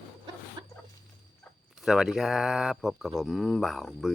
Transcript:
สวัสดีครับ พบกับผมบ่าวบื